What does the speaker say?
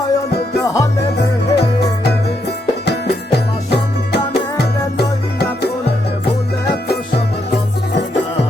জলে রে। সন্তানের লইয়া কোলে ভুলে প্রসব যন্ত্রণা।